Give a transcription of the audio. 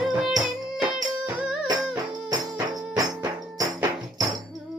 విడువడెన్నడు.